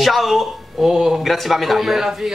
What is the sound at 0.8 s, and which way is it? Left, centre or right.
Speech, centre.